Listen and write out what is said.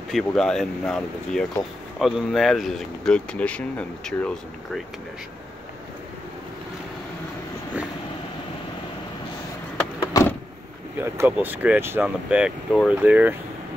People got in and out of the vehicle. Other than that, it is in good condition and the material is in great condition. Got a couple of scratches on the back door there.